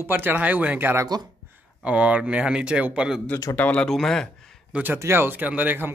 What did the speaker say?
ऊपर चढ़ाए हुए हैं क्यारा को, और नेहा नीचे ऊपर जो छोटा वाला रूम है दो छतिया, उसके अंदर एक हम।